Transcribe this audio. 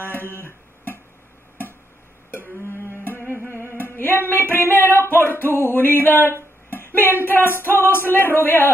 Y en mi primera oportunidad, mientras todos le rodeaban,